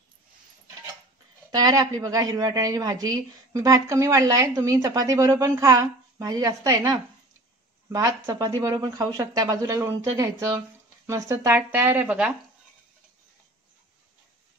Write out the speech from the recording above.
तयार आहे आपली बघा हिरव्या वाटाण्याची भाजी. मी भात कमी वाढलाय, तुम्ही चपाती बरोबर पण खा, भाजी जास्त आहे ना, भात चपाती बरोबर पण खाऊ शकता. बाजूला लोणचं घ्यायचं, मस्त ताट तयार आहे बघा.